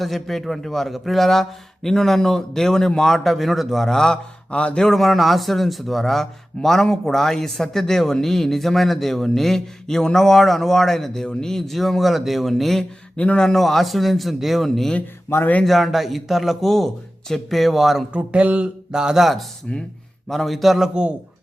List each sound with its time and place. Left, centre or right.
0.0 s a man's voice: centre
3.9 s speech: centre
4.5 s speech: left
4.8 s a man's voice: centre
13.1 s a man's voice: left
13.4 s a man's voice: centre
15.3 s a man's voice: left
15.6 s a man's voice: centre
18.1 s speech: right
18.9 s speech: centre
19.2 s a man's voice: centre
20.9 s a man's voice: right